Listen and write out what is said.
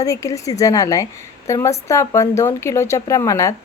देखील सीझन आला आहे, तर मस्त आपण 2 किलोच्या प्रमाणात.